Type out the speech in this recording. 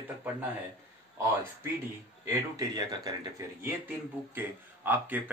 तक पढ़ना है और स्पीडी एडुटेरिया का करंट अफेयर, ये तीन बुक के आपके।